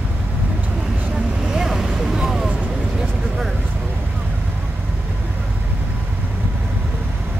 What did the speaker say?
Just reverse.